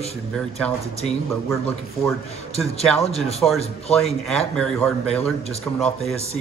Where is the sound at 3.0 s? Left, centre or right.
Centre.